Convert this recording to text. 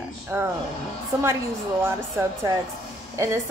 Somebody uses a lot of subtext, and then